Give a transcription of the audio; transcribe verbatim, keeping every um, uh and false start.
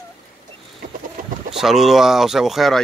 Saludo a José Bojero.